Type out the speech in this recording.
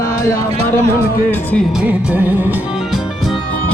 আমার মনকে চিনিতে।